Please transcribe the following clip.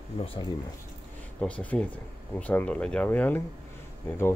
Lo salimos. Entonces fíjense, usando la llave Allen de 2.